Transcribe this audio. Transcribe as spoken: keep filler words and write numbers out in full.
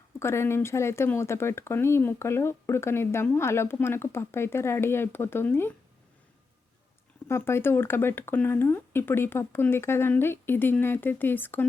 ఒక రెండు నిమిషాలు అయితే మూత పెట్టుకొని ఈ ముక్కలు ఉడకనిద్దాము. ఆలోపు మనకు పప్పు అయితే రెడీ అయిపోతుంది. పప్పు అయితే ఉడకబెట్టుకున్నాను. ఇప్పుడు ఈ పప్పు ఉంది కదండి, దీన్ని అయితే తీసుకొని.